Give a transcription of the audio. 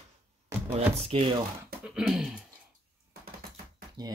Or that scale. Yeah.